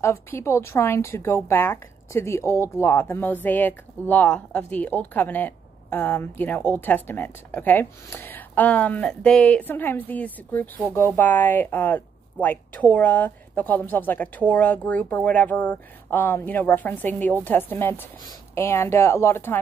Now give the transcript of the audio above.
Of people trying to go back to the old law, the Mosaic law of the Old Covenant, Old Testament, okay? Sometimes these groups will go by, like Torah. They'll call themselves like a Torah group or whatever, referencing the Old Testament. And a lot of times